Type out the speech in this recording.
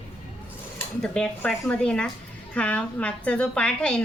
तर बॅक पार्टमध्ये ना हा मागचा जो पार्ट आहे.